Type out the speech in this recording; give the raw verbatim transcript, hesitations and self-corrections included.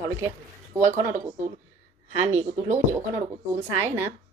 Li thế của khó nó được của tu hà nì của tu lú chỉ của khó nó được của tu sai nè.